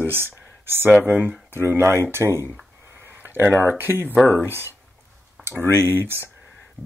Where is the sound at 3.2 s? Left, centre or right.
Right.